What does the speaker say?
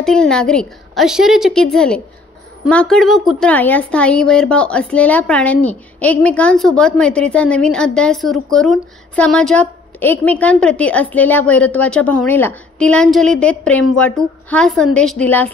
नागरिक आश्चर्यचकित झाले. माकड व कुत्रा या स्थायी वैरभाव असलेल्या प्राण्यांनी एकमेकांसोबत मैत्रीचा नवीन अध्याय सुरू करून समाजात एकमेकांप्रती असलेल्या वैरत्वाच्या भावनेला तिलांजली देत प्रेम वाटू हा संदेश दिला.